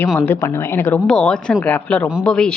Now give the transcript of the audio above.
வந்து பண்ணுவேன். எனக்கு ரொம்ப ஆர்ட்ஸ் அண்ட் கிராஃப்டில் ரொம்பவே.